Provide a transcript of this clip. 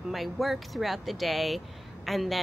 my work throughout the day, and then